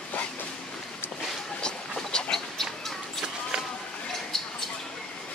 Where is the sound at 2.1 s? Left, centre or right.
Left.